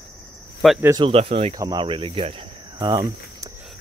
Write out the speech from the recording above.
But this will definitely come out really good.